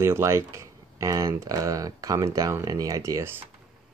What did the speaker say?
Leave a like and comment down any ideas.